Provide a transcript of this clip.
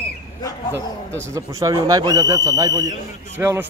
Da se zapošljavaju najbolja deca, najbolji, sve ono što